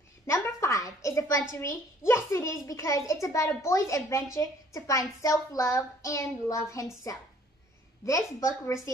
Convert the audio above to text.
Number 5, is it fun to read? Yes, it is, because it's about a boy's adventure to find self-love and love himself. This book received